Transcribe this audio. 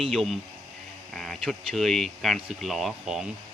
นิยม ชดเชยการสึกหรอของ